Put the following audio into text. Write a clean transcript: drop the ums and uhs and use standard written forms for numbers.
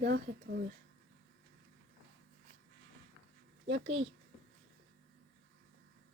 Да, хитруєш. Який?